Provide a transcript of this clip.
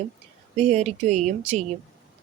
വിഹരിക്കുകയും ചെയ്യും.